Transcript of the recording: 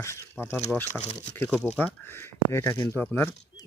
পাতার রস খেকো পোকা, এটা কিন্তু আপনার।